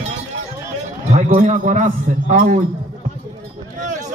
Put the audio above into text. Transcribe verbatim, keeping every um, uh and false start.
Vai correr agora a oito.